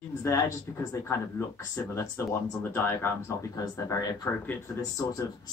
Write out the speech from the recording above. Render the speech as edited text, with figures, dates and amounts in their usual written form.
There just because they kind of look similar to the ones on the diagrams, not because they're very appropriate for this sort of